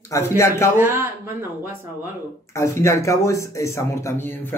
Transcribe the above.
Al fin y al cabo, manda un WhatsApp o algo. Al fin y al cabo es amor también.